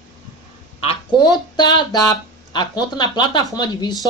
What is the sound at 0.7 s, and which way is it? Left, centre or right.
Speech, centre.